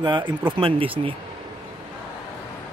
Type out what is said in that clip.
Improvement di sini.